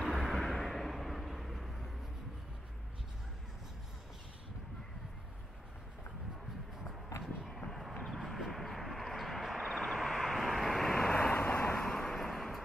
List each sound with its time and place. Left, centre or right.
0.0 s vehicle: centre
8.0 s vehicle: centre
11.3 s vehicle: left
11.7 s vehicle: centre